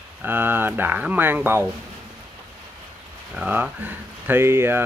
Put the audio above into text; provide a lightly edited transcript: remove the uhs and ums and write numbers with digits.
đã mang bầu. Đó. Thì.